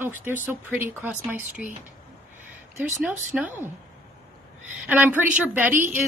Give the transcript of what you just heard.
Oh, they're so pretty across my street. There's no snow. And I'm pretty sure Betty